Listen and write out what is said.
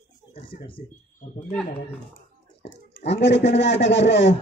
ಕರ್ಸಿ ಕರ್ಸಿ, ಅವ್ರು ಬಂದೇ ಇಲ್ಲ ಅವಾಗಿಂದ. ಅಂಗಡಿ ತಂಡದ ಆಟಗಾರರು.